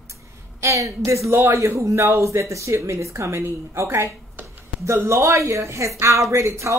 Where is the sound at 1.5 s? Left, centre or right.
Right.